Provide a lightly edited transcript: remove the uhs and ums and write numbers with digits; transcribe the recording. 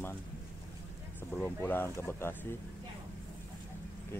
Sebelum pulang ke Bekasi. Oke.